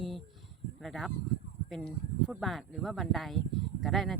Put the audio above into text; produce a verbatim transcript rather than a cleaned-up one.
ระดับเป็นฟุตบาทหรือว่าบันไดก็ได้นะ